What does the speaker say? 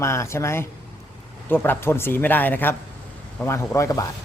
มาใช่ไหม ตัวปรับโทนสีไม่ได้นะครับ ประมาณ 600กว่าบาท